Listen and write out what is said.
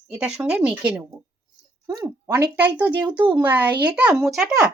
এটার সঙ্গে মেখে নেবো। অনেকটাই তো যেহেতু ইয়েটা মোচাটা।